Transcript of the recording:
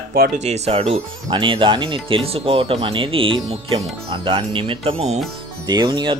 ఏర్పాటు చేశాడు అనే దానిని తెలుసుకోవటం అనేది ముఖ్యము. దాని నిమిత్తము దేవుని.